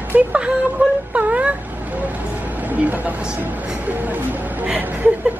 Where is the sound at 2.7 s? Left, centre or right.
Centre.